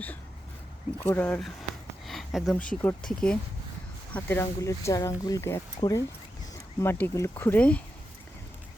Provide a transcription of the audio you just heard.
গোড়ার একদম শিকড় থেকে হাতের আঙ্গুলের 4 আঙ্গুল গ্যাপ করে মাটিগুলো খুঁড়ে।